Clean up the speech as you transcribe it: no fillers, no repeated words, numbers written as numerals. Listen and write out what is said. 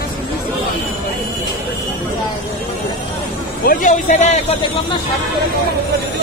ওই যে ওই সাইডে একবার দেখলাম না।